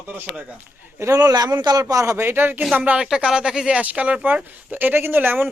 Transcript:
1700 টাকা। এটা হলো লেমন কালার পার হবে। এটার কিন্তু আমরা আরেকটা কালার দেখাই যে অ্যাশ কালার পার, তো এটা কিন্তু লেমন।